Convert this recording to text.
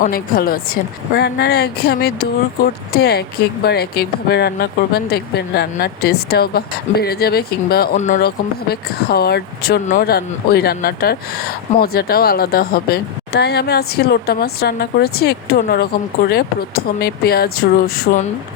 অনেক ভালো আছেন। রান্নার একঘেয়েমি দূর করতে এক একবার এক একভাবে রান্না করবেন, দেখবেন রান্নার টেস্টটাও বা বেড়ে যাবে, কিংবা অন্যরকমভাবে খাওয়ার জন্য ওই রান্নাটার মজাটাও আলাদা হবে। তাই আমি আজকে লোট্টা মাছ রান্না করেছি একটু অন্যরকম করে। প্রথমে পেঁয়াজ, রসুন,